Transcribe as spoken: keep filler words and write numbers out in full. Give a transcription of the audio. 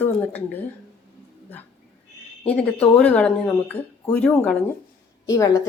വന്നിട്ടുണ്ട്. ഇതിന്റെ തോല് കളഞ്ഞ് നമുക്ക് കുരുവും കളഞ്ഞ് ഈ വെള്ളത്തിൽ.